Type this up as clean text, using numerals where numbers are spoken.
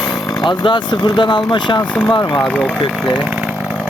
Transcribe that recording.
Az daha sıfırdan alma şansın var mı abi o kökleri?